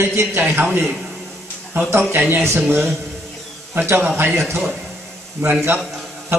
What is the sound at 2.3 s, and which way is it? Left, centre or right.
A man's voice, right.